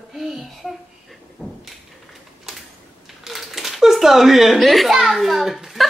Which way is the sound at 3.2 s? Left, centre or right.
Centre.